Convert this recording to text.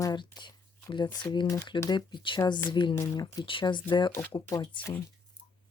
Смерть для цивільних людей під час звільнення, під час деокупації.